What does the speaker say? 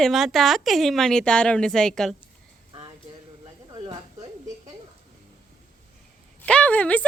માતા કે હિમાની તારવની સાયકલ. હા, જરૂર લાગે ને, ઓલો આપતો હોય ને, દેખે ને. કામ હે મિસ.